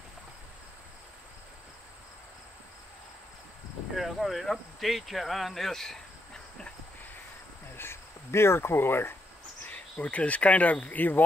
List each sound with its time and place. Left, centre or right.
3.9 s speech: centre
7.7 s speech: left
9.6 s speech: left